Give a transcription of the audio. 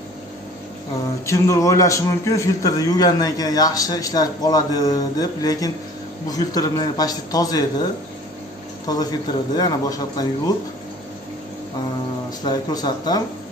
Kimdir o'ylashi mumkin, filtrni yuvgandan keyin yaxshi ishlab qoladi deb, lekin bu filtr meni почти toza edi. Toza filtr edi. Yana boshqatdan yuvib sizlarga ko'rsatdim.